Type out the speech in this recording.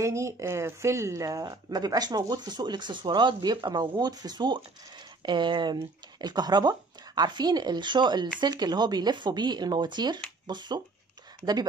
تاني ما بيبقاش موجود في سوق الاكسسوارات، بيبقى موجود في سوق الكهرباء. عارفين السلك اللي هو بيلفوا بيه المواتير؟ بصوا ده بيبقى.